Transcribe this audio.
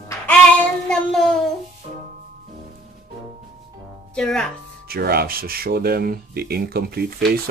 Animal. Giraffe. Giraffe. So show them the incomplete face.